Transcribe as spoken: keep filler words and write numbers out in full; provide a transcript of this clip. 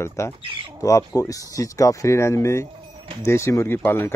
करता है। तो आपको इस चीज़ का फ्री रेंज में देसी मुर्गी पालन।